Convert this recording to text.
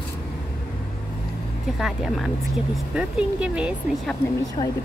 Gerade am Amtsgericht Böblingen gewesen. Ich habe nämlich heute